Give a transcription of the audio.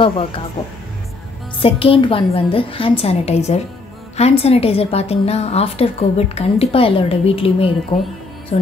Work ஆகும். Second one வந்து hand sanitiser. Hand sanitiser பார்த்திங்கன்னா ஆஃப்டர் கோவிட் கண்டிப்பாக எல்லாரோட வீட்லேயுமே இருக்கும். ஸோ